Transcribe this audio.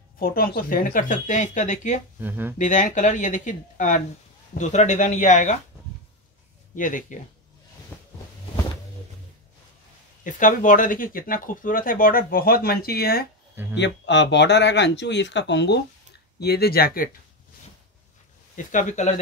Photo हमको send कर सकते हैं। इसका देखिए डिज़ाइन कलर, ये देखिए दूसरा डिज़ाइन ये आएगा, ये देखिए इसका भी बॉर्डर देखिए कितना खूबसूरत है, बॉर्डर बहुत मंची ये है। ये बॉर्डर आएगा अंचू, ये इसका कंगू, ये दे जैकेट, इसका भी कलर।